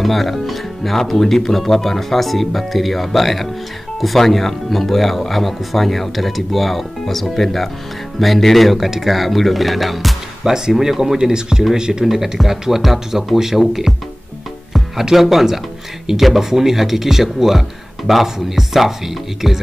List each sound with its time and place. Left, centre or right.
0.0 s speech: centre
10.4 s speech: centre
12.1 s speech: centre
15.1 s speech: centre